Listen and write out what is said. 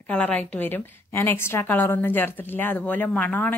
കളറായിട്ട് വരും. ഞാൻ എക്സ്ട്രാ കളറൊന്നും ചേർത്തിട്ടില്ല. അതുപോലെ മണമാണ്.